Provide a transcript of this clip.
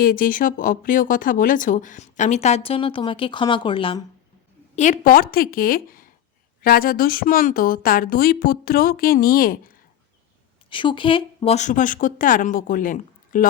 যেসব অপ্রিয় কথা বলেছ, আমি তার জন্য তোমাকে ক্ষমা করলাম। এরপর থেকে রাজা দুষ্মন্ত তার দুই পুত্রকে নিয়ে সুখে বসবাস করতে আরম্ভ করলেন।